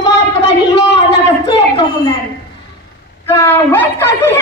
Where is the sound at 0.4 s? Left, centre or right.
Left.